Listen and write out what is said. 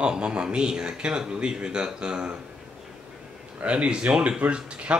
Oh, mamma mia, I cannot believe that Randy is the only person to